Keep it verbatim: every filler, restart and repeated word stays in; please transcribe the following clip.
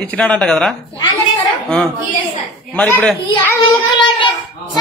ఇచ్చినాడంట కదరా? ఆ. మరి ఇప్పుడే.